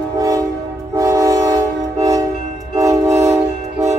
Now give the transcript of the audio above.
(no speech)